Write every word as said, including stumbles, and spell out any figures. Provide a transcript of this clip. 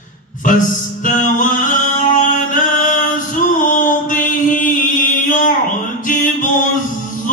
فاستوى على سوقه يعجب.